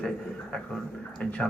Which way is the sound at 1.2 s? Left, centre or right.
Centre.